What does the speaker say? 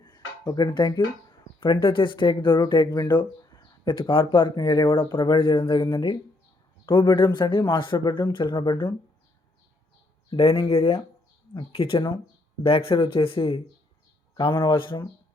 Okay, thank you. Front వచ్చేసి teak door, teak window with car parking area కూడా provide చేయడం జరిగిందండి. Two bedrooms అండి. Master bedroom, children bedroom, dining area, kitchen. Back side వచ్చేసి common washroom.